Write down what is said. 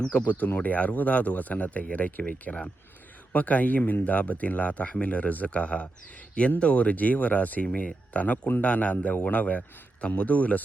அன்கபூத்தினுடைய 60வது வசனத்தை இறக்கி வைக்கிறான். வகையும் இந்த தாபத்தின் லா தஹ்மில் ரிசுகஹா, எந்த ஒரு ஜீவராசியுமே தனக்குண்டான அந்த உணவை தம் முதுகில்